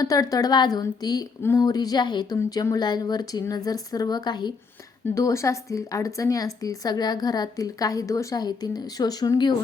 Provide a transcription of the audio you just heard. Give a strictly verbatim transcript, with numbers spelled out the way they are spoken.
तडतड वाजवून ती मोहरी जी आहे तुमच्या मुलांवरची नजर, सर्व काही दोष असतील, अडचणी असतील, सगळ्या घरातील काही दोष आहे ती शोषून घेऊन.